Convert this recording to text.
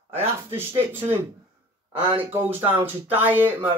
I have to stick to them. And it goes down to diet, my